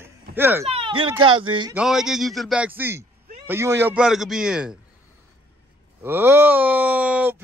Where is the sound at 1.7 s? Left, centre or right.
Centre.